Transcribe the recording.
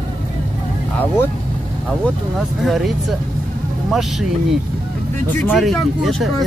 А вот у нас творится в машине. Посмотрите, это.